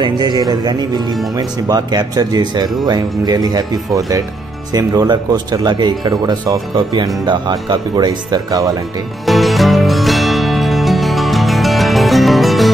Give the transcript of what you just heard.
Enjoy చేయలేదు కానీ వీళ్ళు ఈ మూమెంట్స్ని బాగా క్యాప్చర్ చేశారు. I'm really happy for that. Same roller coaster లాగే ఇక్కడ కూడా soft copy and hard copy కూడా ఇస్తారు కావాలంటే.